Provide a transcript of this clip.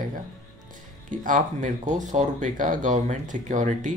कि आप मेरे को 100 रुपये का गवर्नमेंट सिक्योरिटी।